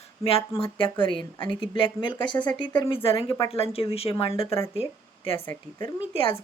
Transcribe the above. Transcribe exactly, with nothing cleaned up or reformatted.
मी आत्महत्या करेन. आणि ती ब्लॅकमेल कशासाठी? तर मी जरांगे पाटलांचे विषय मांडत राहते त्यासाठी. तर मी ते आज.